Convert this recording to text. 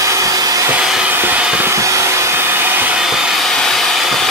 (no speech)